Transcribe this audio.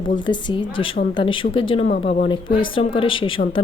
বলতেছি যে সন্তানের সুখের জন্য মা বাবা অনেক পরিশ্রম করে, সেই সন্তান।